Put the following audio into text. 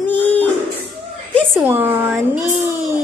Ni. This one, ni.